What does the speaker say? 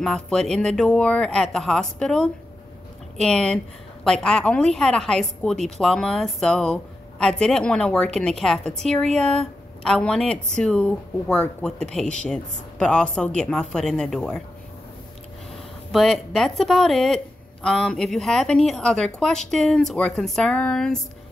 My foot in the door at the hospital. And like, I only had a high school diploma, so I didn't want to work in the cafeteria. I wanted to work with the patients, but also get my foot in the door. But that's about it. If you have any other questions or concerns,